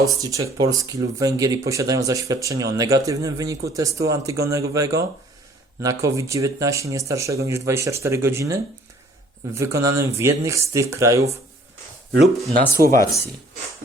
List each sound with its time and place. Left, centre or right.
0.0 s speech: centre
9.6 s speech: centre
12.5 s speech: right